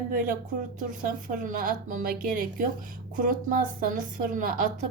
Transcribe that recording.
Böyle kurutursam fırına atmama gerek yok. Kurutmazsanız fırına atıp